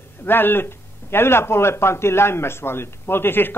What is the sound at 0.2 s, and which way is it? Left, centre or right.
A man's voice, left.